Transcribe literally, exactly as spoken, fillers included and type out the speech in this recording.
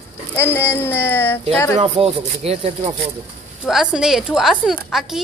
En, en, eh, Tirarte una foto, que si quieres tirarte una foto. Tu hacen, nee, tu hacen aquí.